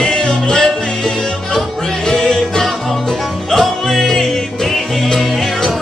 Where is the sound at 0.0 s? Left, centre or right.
Left.